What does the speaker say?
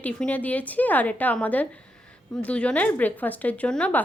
টিফিনে দিয়েছি, আর এটা আমাদের দুজনের ব্রেকফাস্টের জন্য।